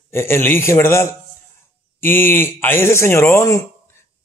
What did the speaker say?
El Inge, ¿verdad? Y a ese señorón.